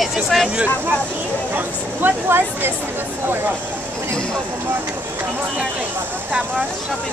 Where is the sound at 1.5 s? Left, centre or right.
Right.